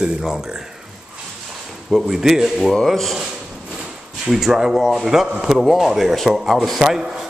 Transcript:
Any longer. What we did was we drywalled it up and put a wall there. So out of sight,